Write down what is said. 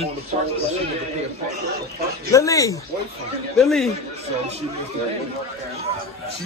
Lily! Lily! So she missed the payment.